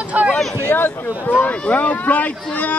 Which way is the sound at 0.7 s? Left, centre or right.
Left.